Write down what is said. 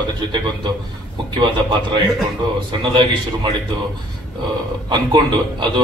ಅದ್ರ ಜೊತೆಗೊಂದು ಮುಖ್ಯವಾದ ಪಾತ್ರ ಇಟ್ಕೊಂಡು ಸಣ್ಣದಾಗಿ ಶುರು ಮಾಡಿದ್ದು ಅನ್ಕೊಂಡು ಅದು.